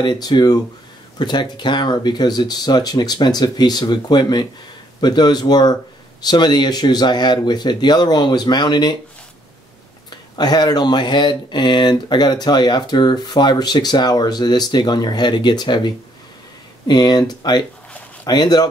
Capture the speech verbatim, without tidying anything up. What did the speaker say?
To protect the camera because it's such an expensive piece of equipment. But those were some of the issues I had with it. The other one was mounting it. I had it on my head, and I gotta tell you, after five or six hours of this thing on your head, it gets heavy. And I, I ended up